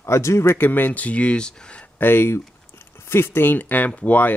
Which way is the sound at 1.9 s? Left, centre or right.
Left.